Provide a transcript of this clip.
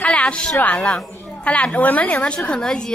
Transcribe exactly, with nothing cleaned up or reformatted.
他俩吃完了，他俩我们领他吃肯德基。